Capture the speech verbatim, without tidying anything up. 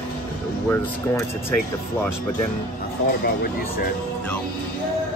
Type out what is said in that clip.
Was going to take the flush, but then I thought about what you said. No.